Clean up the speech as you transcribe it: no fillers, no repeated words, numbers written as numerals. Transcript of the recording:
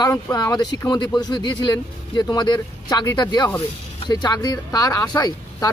কারণ আমাদের শিক্ষামন্ত্রী প্রতিশ্রুতি দিয়েছিলেন যে তোমাদের চাকরিটা দেওয়া হবে, সেই চাকরির তার আশায় তার।